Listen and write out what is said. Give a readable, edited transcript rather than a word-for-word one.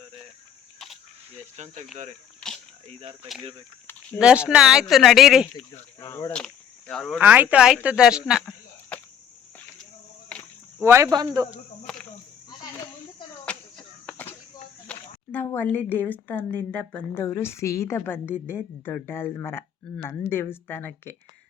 ಎಷ್ಟೊಂದು ತೆಗ್ದವ್ರೆ, ಐದಾರು ತೆಗ್ದಿರ್ಬೇಕು. ದರ್ಶನ ಆಯ್ತು, ನಡೀರಿ. ಆಯ್ತು ಆಯ್ತು, ದರ್ಶನ ಹೋಯ್ ಬಂದು. ನಾವು ಅಲ್ಲಿ ದೇವಸ್ಥಾನದಿಂದ ಬಂದವರು ಸೀದಾ ಬಂದಿದ್ದೆ ದೊಡ್ಡ ಮರ ನನ್ನ ದೇವಸ್ಥಾನಕ್ಕೆ.